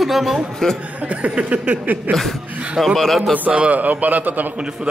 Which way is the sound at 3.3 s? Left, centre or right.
Right.